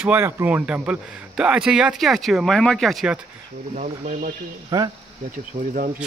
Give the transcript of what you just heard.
واریاہ پرون ٹیمپل۔ تہٕ اچھا، یَتھ کیٛاہ چھِ مہما، کیٛاہ چھِ یَتھ؟ سورِ دھامُک مہما چھُ۔ ہاں؟ یَتھ چھِ سورِ دھام چھُ۔